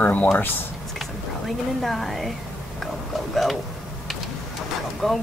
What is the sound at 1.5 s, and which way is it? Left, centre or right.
Speech, centre.